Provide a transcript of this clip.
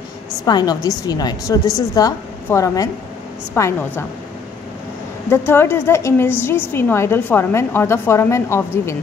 spine of the sphenoid. So this is the foramen spinosum. The third is the imaginary sphenoidal foramen or the foramen of the